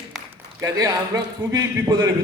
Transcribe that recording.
কাজে আমরা খুবই বিপদের।